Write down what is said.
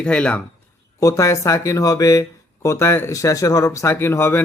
শিখাইলাম কোথায় সাকিন হবে, কোথায় শেষের হরফ সাকিন হবে।